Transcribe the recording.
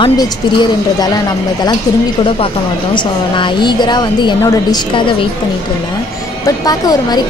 Non veg பிரியர்ன்றதால நம்ம இதெல்லாம் திரும்பி கூட பார்க்க மாட்டோம். ஸோ நான் ஈகராக வந்து என்னோடய டிஷ்க்காக வெயிட் பண்ணிகிட்டு இருந்தேன். பட் பார்க்க ஒரு மாதிரி.